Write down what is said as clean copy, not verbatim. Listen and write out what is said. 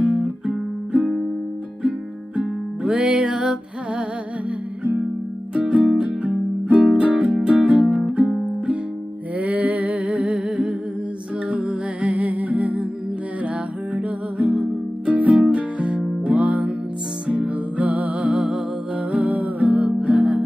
Way up high, there's a land that I heard of once in a lullaby.